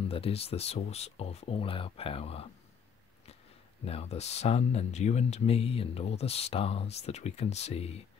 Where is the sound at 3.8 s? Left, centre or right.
Left.